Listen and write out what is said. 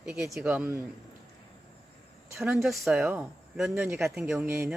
이게 지금 1,000원 줬어요. 런던이 같은 경우에는.